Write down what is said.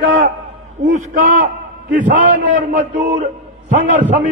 उसका किसान और मजदूर संघर्ष समिति।